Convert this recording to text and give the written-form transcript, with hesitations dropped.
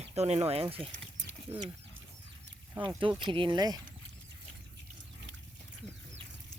ตัวน้อยๆจังสิ ห้องจุขี้ดินเลย